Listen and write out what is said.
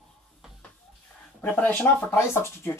Preparation of tri-substituted.